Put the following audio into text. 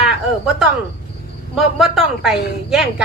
บ่ต้องไปแย่งกัน